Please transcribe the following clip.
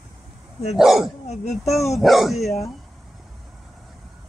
Elle veut pas embêter, hein.